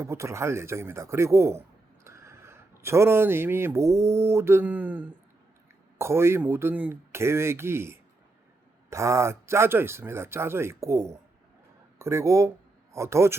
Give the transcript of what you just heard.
서포트를 할 예정입니다. 그리고 저는 이미 거의 모든 계획이 다 짜져 있습니다. 짜져 있고, 그리고 더